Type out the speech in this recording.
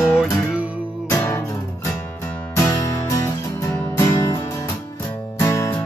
For you.